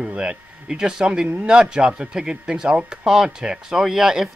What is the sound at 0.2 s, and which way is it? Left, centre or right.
Speech, centre.